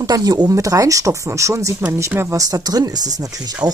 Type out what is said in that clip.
Und dann hier oben mit reinstopfen und schon sieht man nicht mehr, was da drin ist. Ist natürlich auch